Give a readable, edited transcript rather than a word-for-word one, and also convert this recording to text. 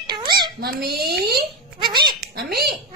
Mami? Mami?